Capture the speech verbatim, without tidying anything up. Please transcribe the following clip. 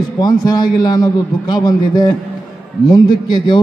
Sponsor ಆಗಿಲ್ಲ ಅನ್ನೋದು ದುಃಖ ಬಂದಿದೆ. ಮುಂದಕ್ಕೆ ದೇವರು.